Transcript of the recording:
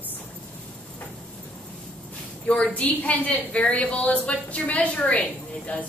Your dependent variable is what you're measuring. It does